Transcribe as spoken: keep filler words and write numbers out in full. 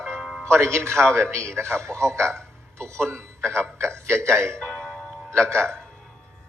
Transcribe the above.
พอได้ยินข่าวแบบนี้นะครับพวกเขากะทุกคนนะครับกะเสียใจ แล้วก็